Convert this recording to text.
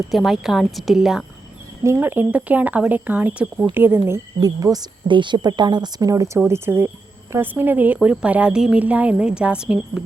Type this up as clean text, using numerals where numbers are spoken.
കൃത്യമായി കാണിച്ചിട്ടില്ല. നിങ്ങൾ എന്തൊക്കെയാണ് അവിടെ കാണിച്ചു കൂട്ടിയതെന്ന് ബിഗ് ബോസ് ദേഷ്യപ്പെട്ടാണ് റസ്മിനോട് ചോദിച്ചത്. റസ്മിനെതിരെ ഒരു പരാതിയുമില്ല എന്ന് ജാസ്മിൻ ബിഗ്